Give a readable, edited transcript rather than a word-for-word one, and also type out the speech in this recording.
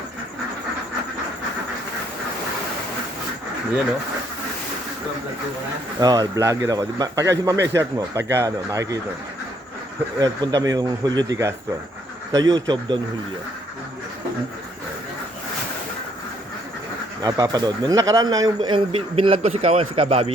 Yan, oh. Oh, vlogger ako. Pagka si Mami shirt mo, pagka ano, makikita. Punta mo yung Julio de Castro. Sa YouTube, Don Julio. Napapanood mo. Nakaraan na yung binlag ko si Kawan, si Kababi.